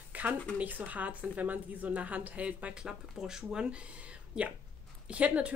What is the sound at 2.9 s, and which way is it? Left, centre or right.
Speech, centre.